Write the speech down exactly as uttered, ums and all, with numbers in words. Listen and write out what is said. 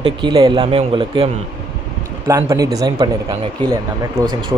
கீழே எல்லாமே உங்களுக்கு பிளான் பண்ணி டிசைன் பண்ணியிருக்காங்க. கீழே எல்லாமே க்ளோசிங்.